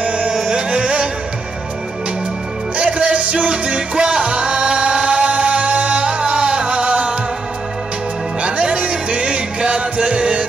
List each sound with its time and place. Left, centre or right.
0.0 s music: right
2.8 s music: right
8.4 s music: right